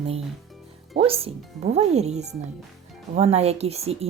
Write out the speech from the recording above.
Осінь буває різною. Вона, як і всі